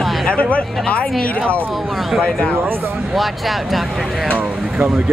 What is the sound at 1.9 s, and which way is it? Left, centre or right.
Speech, centre.